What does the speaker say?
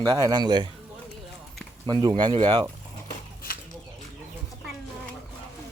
ได้นั่งเลย มันอยู่งั้นอยู่แล้ว ปั่นหน่อย